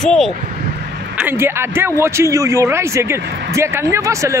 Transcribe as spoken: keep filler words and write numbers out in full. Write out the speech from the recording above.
Fall and they are there watching you, you rise again. They can never celebrate.